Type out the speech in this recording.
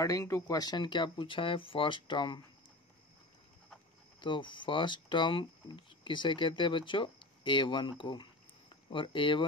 According to question क्या पूछा है, फर्स्ट टर्म। तो फर्स्ट टर्म किसे कहते हैं बच्चों, A1 को, और A1।